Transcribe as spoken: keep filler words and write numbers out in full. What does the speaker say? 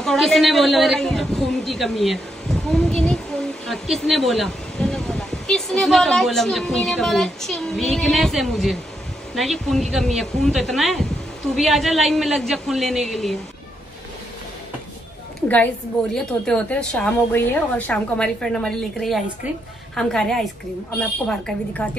किसने बोला मेरे को खून की कमी है? खून की नहीं, खून की। हाँ, किसने बोला? मैंने बोला। किसने बोला? बोला मुझे खून की कमी है, वीकनेस है मुझे, ना कि खून की कमी है। खून तो इतना है, तू भी आजा लाइन में लग जा खून लेने के लिए। गाइस बोरियत होते होते शाम हो गई है और शाम को हमारी फ्रेंड हमारी लेकर आई आइसक्रीम, हम खा रहे हैं आइसक्रीम और मैं आपको बाहर का भी दिखाती हूँ।